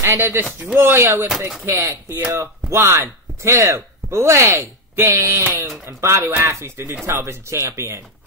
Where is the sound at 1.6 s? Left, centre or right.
Right.